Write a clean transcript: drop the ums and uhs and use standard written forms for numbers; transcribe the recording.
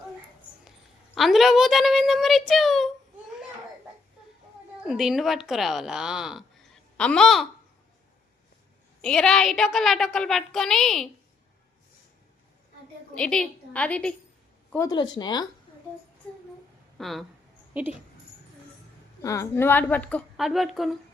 అందులో పోతాను ఏందమ్మ రిచ్చు? దిండు పట్టుకురావాలా? అమ్మో ఇరా, ఇటొక్కలు అటొక్కలు పట్టుకొని ఇటీ అది ఇటీ. కోతులు వచ్చినాయా? ఇటీ. నువ్వు అటు పట్టుకో, అటు పట్టుకోను.